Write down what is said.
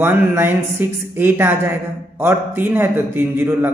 1968 आ जाएगा, और 3 है तो 3 0 लगा।